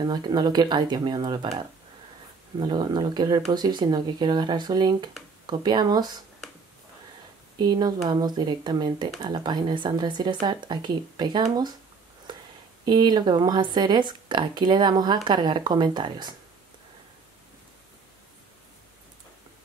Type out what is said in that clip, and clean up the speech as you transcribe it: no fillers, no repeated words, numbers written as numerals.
No lo quiero, ay Dios mío, no lo he parado. No lo quiero reproducir, sino que quiero agarrar su link. Copiamos y nos vamos directamente a la página de Sandra Cires Art. Aquí pegamos y lo que vamos a hacer es, aquí le damos a cargar comentarios.